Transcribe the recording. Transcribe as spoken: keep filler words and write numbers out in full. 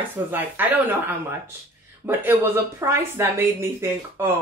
Was like, I don't know how much, but it was a price that made me think, oh,